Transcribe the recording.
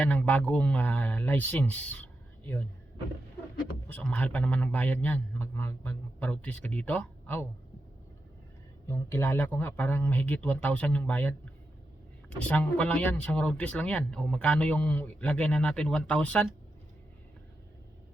Ng bagong license. Yun. Tapos ang mahal pa naman ng bayad niyan. Magpa-road test ka dito. Oh. Yung kilala ko nga parang mahigit 1,000 yung bayad. Isang ko lang yan, isang road test lang yan. O magkano yung lagay na natin 1,000?